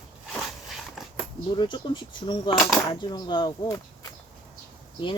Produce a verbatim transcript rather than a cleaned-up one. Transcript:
물을 조금씩 주는 거하고 안 주는 거하고. 얘는.